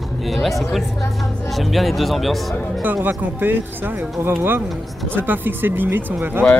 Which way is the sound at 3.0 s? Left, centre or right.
Right.